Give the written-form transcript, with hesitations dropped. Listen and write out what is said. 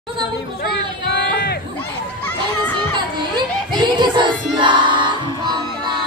너무너무 고마워요. 저희는 지금까지 드림캐쳐였습니다. 감사합니다.